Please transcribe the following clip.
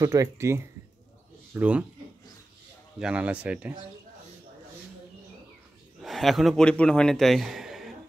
ছোট একটি রুম জানালার সাইডে, এখনও পরিপূর্ণ হয়নি, তাই।